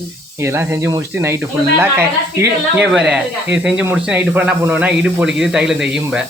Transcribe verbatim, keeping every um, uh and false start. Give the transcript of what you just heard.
இதெல்லாம் செஞ்சு முடிச்சுட்டு நைட்டு ஃபுல்லாக கை இங்கே பாரு, இது செஞ்சு முடிச்சுட்டு நைட்டு ஃபுல்லாக என்ன பண்ணுவேன்னா, இடுப்பு வலிக்குது, தைலம் தேயும்ப.